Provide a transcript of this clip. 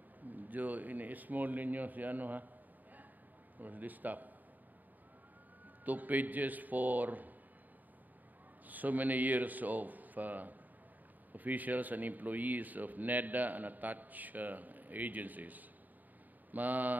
Medyo ini-small ninyo si ano ha. For this stuff. 2 pages for so many years of officials and employees of NEDA and attached agencies.